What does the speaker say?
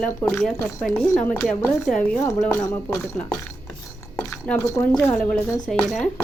பொடியாக கட் பண்ணி நமக்கு எவ்வளோ தேவையோ அவ்வளோ நம்ம போட்டுக்கலாம். நான் இப்போ கொஞ்சம் அளவில் தான் செய்கிறேன்.